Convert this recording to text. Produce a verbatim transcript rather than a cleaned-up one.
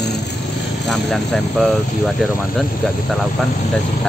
Pengambilan sampel di Wadai Ramadan juga kita lakukan intensifikasi.